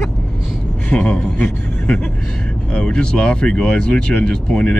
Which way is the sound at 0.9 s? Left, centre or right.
Left.